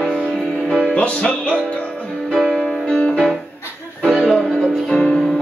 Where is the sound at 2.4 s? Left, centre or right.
Left.